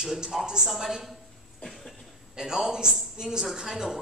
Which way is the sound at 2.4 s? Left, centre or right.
Centre.